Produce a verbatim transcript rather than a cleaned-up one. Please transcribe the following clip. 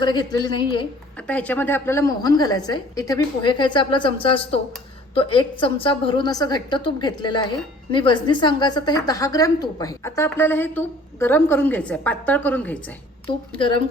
वगैरे घेतलेली नाहीये. आता ह्याच्यामध्ये आपल्याला मोहन घालायचं आहे. इथे मी पोहे खायचा आपला चमचा असतो तो एक चमचा भरून असं घट्ट तूप घेतलेलं आहे आणि वजनी सांगायचं तर हे दहा ग्रॅम तूप आहे. आता आपल्याला हे तूप गरम करून घ्यायचं आहे, पातळ करून घ्यायचं आहे. तूप गरम.